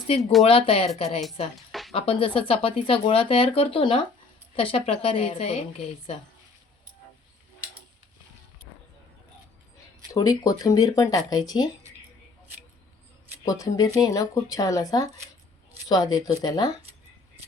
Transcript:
व्यवस्थित गोळा तयार करायचा. आपण जसं चपातीचा गोळा तयार करतो ना, तशा प्रकारे ह्याचा एक घ्यायचा. थोडी कोथिंबीर पण टाकायची. कोथिंबीरने ना खूप छान असा स्वाद येतो त्याला.